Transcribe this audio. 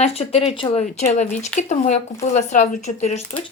нас 4 чоловічки, тому я купила сразу 4 штучки.